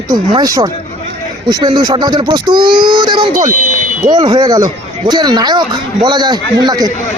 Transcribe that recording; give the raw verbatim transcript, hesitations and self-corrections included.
Maheshwar Pushpendu shot নেওয়ার জন্য প্রস্তুত এবং গোল, গোল হয়ে গেল। গোলের নায়ক বলা যায় মুন্নাকে।